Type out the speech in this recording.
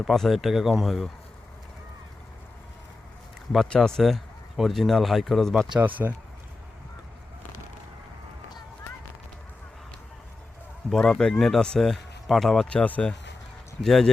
5,000 টাকা কম হইব। বাচ্চা আছে, original high cross বাচ্চা আছে, বড়া প্রেগনেন্ট আছে, পাঠা বাচ্চা আছে। যে।